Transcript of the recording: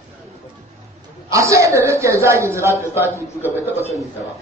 A sai da nake zagin Salatul Fati duka bai taɓa sani ta ba.